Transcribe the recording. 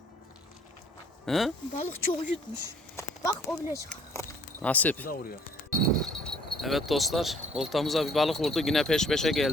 Hı? Balık çok yutmuş. Bak o bile çıkar. Nasip. Da vuruyor. Evet dostlar, oltamıza bir balık vurdu. Yine peş peşe geldi.